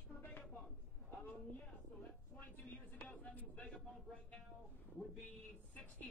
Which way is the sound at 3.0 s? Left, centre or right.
Left.